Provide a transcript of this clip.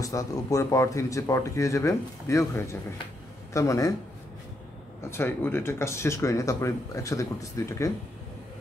উপরে পাওয়ার থেকে নিচে পাওয়ারটা কী হয়ে যাবে? বিয়োগ হয়ে যাবে। তার মানে আচ্ছা, ওইটা কাজ শেষ করে নিই, তারপরে একসাথে করতেছি দুইটাকে।